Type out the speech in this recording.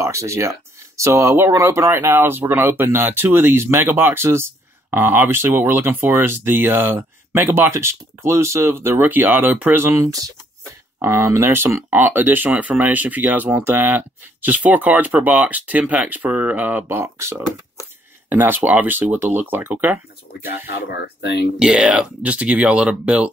Boxes, yeah. So what we're going to open right now is we're going to open two of these mega boxes. Obviously, what we're looking for is the Megabox exclusive, the rookie auto prisms. And there's some additional information if you guys want that. Just 4 cards per box, 10 packs per box. So, and that's what obviously what they'll look like, okay? That's what we got out of our thing. Yeah, just to give y'all a little bit.